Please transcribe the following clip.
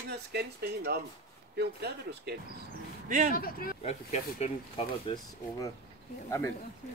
Noget skændes med hende om. Bliver hun glad, ved du skændes? Leon! You have to be careful, don't cover this over. I mean,